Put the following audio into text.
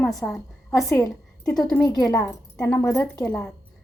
असेल तिथं तुम्ही गेलात, त्यांना मदत केलात.